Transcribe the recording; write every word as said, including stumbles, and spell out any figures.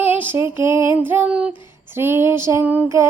దేశికేంద్రం Sri Shankara.